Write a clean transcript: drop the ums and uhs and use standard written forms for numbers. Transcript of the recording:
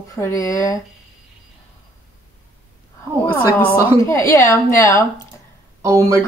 Pretty. Oh, it's like the song. Okay. Yeah. Oh my